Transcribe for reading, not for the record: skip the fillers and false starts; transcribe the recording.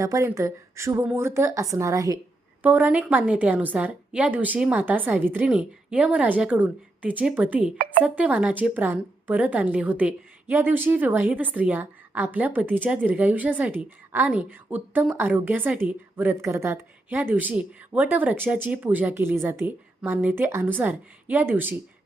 पर्यंत शुभमुहूर्त असणार आहे. पौराणिक मान्यतेनुसार या दिवशी माता सावित्रीने यमराजाकडून तिचे पती सत्यवानाचे प्राण परत आणले होते. या दिवशी विवाहित स्त्रिया आपल्या पतीच्या दीर्घायुष्यासाठी आणि उत्तम आरोग्यासाठी व्रत करतात. ह्या दिवशी वटवृक्षाची पूजा केली जाते. मान्यतेनुसार या दिवशी.